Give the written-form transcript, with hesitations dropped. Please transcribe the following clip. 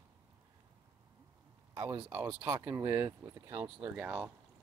I was talking with a counselor gal.